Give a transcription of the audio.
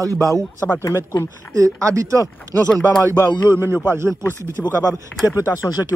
Maribawou, sa pral pèmèt kòm abitan nan zòn Ba Maribawou yo, yo menm yo pral jwenn posiblite pou kapab fè plantasyon jan ke.